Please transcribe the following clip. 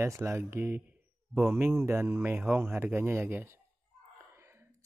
Lagi booming dan mehong harganya ya guys.